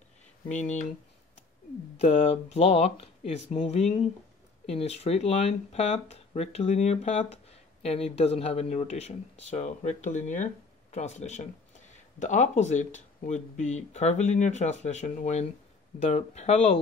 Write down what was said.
meaning the block is moving in a straight line path, rectilinear path, and it doesn't have any rotation. So rectilinear translation. The opposite would be curvilinear translation, when the parallel